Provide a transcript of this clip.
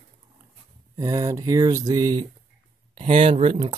And here's the handwritten